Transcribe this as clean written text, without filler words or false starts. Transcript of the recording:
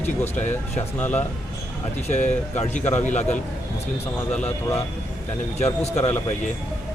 गोष्ट आहे. शासनाला अतिशय काळजी करावी लागेल. मुस्लिम समाजाला थोडा त्याने विचारपूस करायला पाहिजे.